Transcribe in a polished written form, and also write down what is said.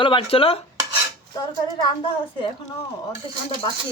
চলো বাড়ি চলো। তরকারি রান্না হচ্ছে, এখনো অর্ধেক রান্না বাকি।